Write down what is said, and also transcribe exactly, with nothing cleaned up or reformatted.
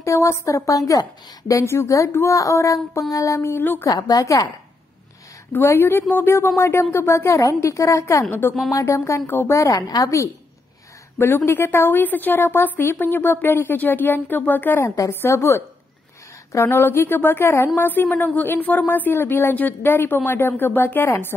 Tewas terpanggang dan juga dua orang mengalami luka bakar. Dua unit mobil pemadam kebakaran dikerahkan untuk memadamkan kobaran api. Belum diketahui secara pasti penyebab dari kejadian kebakaran tersebut. Kronologi kebakaran masih menunggu informasi lebih lanjut dari pemadam kebakaran.